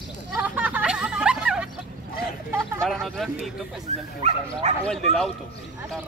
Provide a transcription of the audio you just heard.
Para nosotros el pito, pues es el que usa o el del auto.